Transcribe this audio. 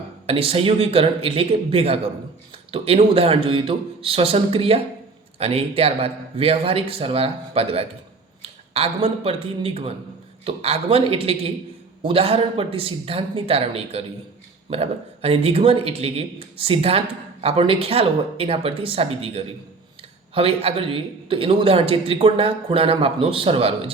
અને સંયોગીકરણ એટલે કે ભેગા કરવું. તો એનું ઉદાહરણ જોઈએ તો શ્વસન ક્રિયા અને ત્યારબાદ વ્યવહારિક સરવાળા બાદબાકી. આગમન પરથી નિગમન. તો આગમન એટલે કે ઉદાહરણ પરથી સિદ્ધાંતની તારવણી કરવી, બરાબર? અને નિગમન એટલે કે સિદ્ધાંત આપણને ખ્યાલ હોય એના પરથી સાબિતી કરવી. હવે આગળ જોઈએ તો એનું ઉદાહરણ છે ત્રિકોણના ખૂણાના માપનો સરવાળો.